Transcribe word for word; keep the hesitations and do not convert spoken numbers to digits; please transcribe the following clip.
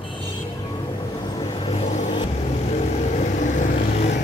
(no speech)